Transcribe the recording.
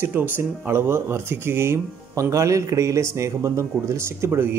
Oxytocin അളവ് വർദ്ധിക്കുകയും പങ്കാളികൾക്കിടയിലെ സ്നേഹബന്ധം കൂടുതൽ ശക്തിപ്പെടുകയും.